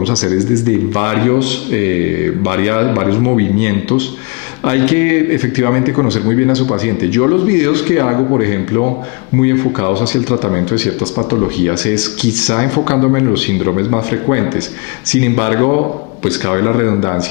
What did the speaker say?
Hacer es desde varios movimientos. Hay que efectivamente conocer muy bien a su paciente. Yo los videos que hago, por ejemplo, muy enfocados hacia el tratamiento de ciertas patologías, es quizá enfocándome en los síndromes más frecuentes. Sin embargo, pues cabe la redundancia.